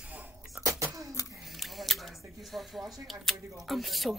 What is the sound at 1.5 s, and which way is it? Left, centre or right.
Squish, centre.